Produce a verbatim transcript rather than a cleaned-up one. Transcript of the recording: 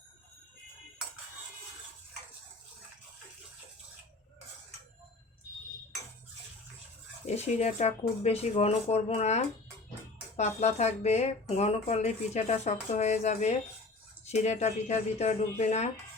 এই শিরাটা খুব বেশি ঘন করব না, পাতলা থাকবে। ঘন করলে পিঠাটা শক্ত হয়ে যাবে, শিরাটা পিঠার ভিতরে ঢুকবে না।